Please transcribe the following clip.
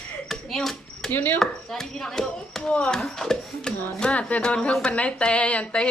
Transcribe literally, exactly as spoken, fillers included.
นิว นิวนิว สวัสดีพี่น้องเลยลูก มาแต่โดนเพิ่งเป็นได้แต่ยันแต่